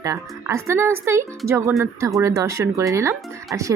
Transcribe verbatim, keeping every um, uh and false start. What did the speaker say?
আস্তে না আস্তেই জগন্নাথ ঠাকুরের দর্শন করে নিলাম। আর সে।